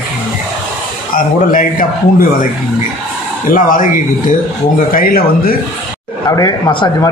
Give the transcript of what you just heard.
அது கூட லைட்டாக பூண்டு வதக்கிங்க. எல்லாம் வதக்கிக்கிட்டு உங்கள் கையில் வந்து அப்படியே மசாஜ் மாதிரி.